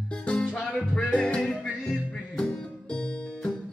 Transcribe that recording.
Try to play these beats.